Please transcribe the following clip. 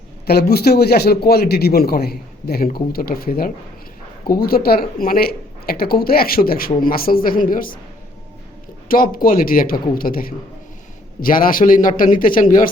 তাহলে বুঝতে হবে যে আসলে কোয়ালিটি ডিপেন্ড করে। দেখেন কবুতরটার ফেদার, কবুতরটার মানে একটা কবুতর 100-তে 100 মাসাজ দেখেন ভিউয়ার্স, টপ কোয়ালিটির একটা কবুতর দেখেন। যারা আসলে এই নটটা নিতে চান ভিউয়ার্স।